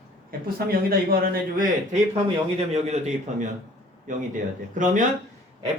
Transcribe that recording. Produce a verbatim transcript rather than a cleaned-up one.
에프삼이 영이다 이거 알아내지. 왜? 대입하면 영이 되면 여기도 대입하면 영이 돼야 돼. 그러면.